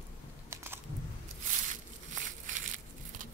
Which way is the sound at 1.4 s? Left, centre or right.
Right.